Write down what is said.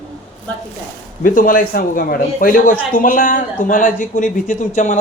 बाकी काय? मी तुम्हाला एक सांगू का मॅडम? पहिली गोष्ट तुम्हाला जी कोणी भीती तुमच्या मनात.